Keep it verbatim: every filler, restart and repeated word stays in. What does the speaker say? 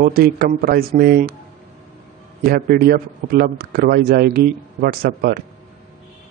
बहुत ही कम प्राइस में यह P D F उपलब्ध करवाई जाएगी व्हाट्सएप पर।